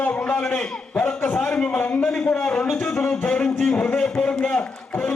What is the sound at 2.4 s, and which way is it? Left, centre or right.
Speech, left.